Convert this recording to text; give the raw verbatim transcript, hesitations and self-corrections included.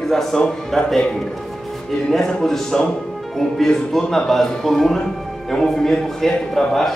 Da técnica. Ele nessa posição, com o peso todo na base da coluna, é um movimento reto para baixo.